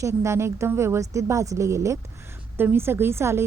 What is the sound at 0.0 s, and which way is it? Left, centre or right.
A woman's voice, right.